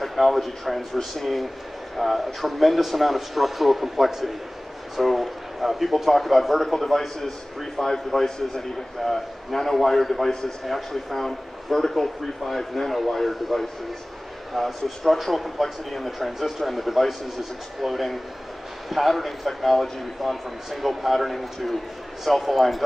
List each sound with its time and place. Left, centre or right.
0.0 s a man's voice: centre
7.7 s a man's voice: centre